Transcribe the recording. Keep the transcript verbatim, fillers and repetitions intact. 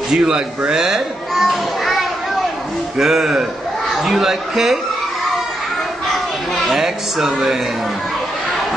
Do you like bread? No, I don't. Good. Do you like cake? Excellent.